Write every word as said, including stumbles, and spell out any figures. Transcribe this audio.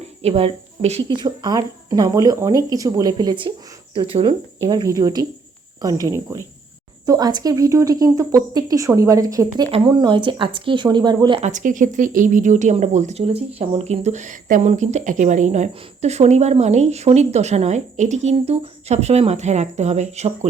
এবার বেশি কিছু আর না বলে অনেক কিছু বলে ফেলেছি, তো চলুন এবার ভিডিওটি কন্টিনিউ করি। তো আজকের ভিডিওটি কিন্তু প্রত্যেকটি শনিবারের ক্ষেত্রে এমন নয় যে আজকে শনিবার বলে আজকের ক্ষেত্রে এই ভিডিওটি আমরা বলতে চলেছি, সেমন কিন্তু তেমন কিন্তু একেবারেই নয়। তো শনিবার মানেই শনির দশা নয়, এটি কিন্তু সবসময় মাথায় রাখতে হবে সকল।